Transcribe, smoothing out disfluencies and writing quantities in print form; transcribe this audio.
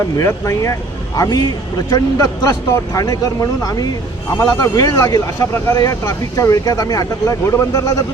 मिळत नाही आहे. आम्ही प्रचंड त्रस्त आहोत ठाणेकर म्हणून. आम्हाला आता वेळ लागेल अशा प्रकारे या ट्रॅफिकच्या विळख्यात आम्ही अटकलो आहे. घोडबंदरला जर